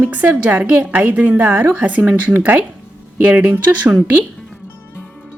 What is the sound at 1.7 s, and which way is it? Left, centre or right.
Speech, right.